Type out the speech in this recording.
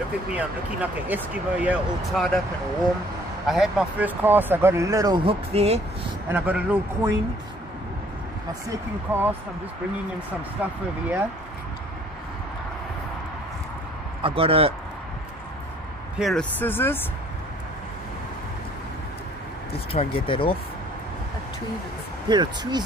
Look at me, I'm looking like an Eskimo here, all tied up and warm. I had my first cast, I got a little hook there, and I got a little coin. My second cast, I'm just bringing in some stuff over here. I got a pair of scissors. Let's try and get that off. A tweezers. A pair of tweezers.